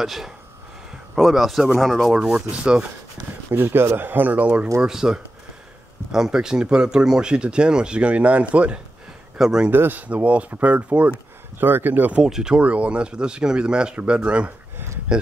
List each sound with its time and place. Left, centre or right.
0.0 s speech: centre
2.1 s speech: centre
3.5 s speech: right
4.8 s speech: centre
9.4 s speech: centre
9.7 s speech: right
11.6 s speech: right
12.2 s speech: centre
12.5 s speech: right